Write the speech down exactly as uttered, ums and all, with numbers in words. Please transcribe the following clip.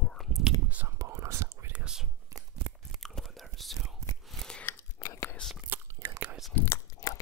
Some bonus videos over there. So yeah guys, yeah guys, yeah.